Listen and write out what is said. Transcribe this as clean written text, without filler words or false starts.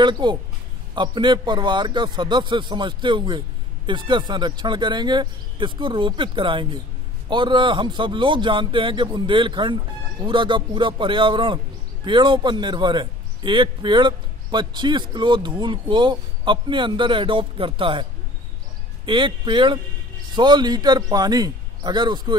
पेड़ को अपने परिवार का सदस्य समझते हुए इसका संरक्षण करेंगे, इसको रोपित कराएंगे। और हम सब लोग जानते हैं कि बुंदेलखंड पूरा का पूरा पर्यावरण पेड़ों पर निर्भर है। एक पेड़ 25 किलो धूल को अपने अंदर एडॉप्ट करता है। एक पेड़ 100 लीटर पानी अगर उसको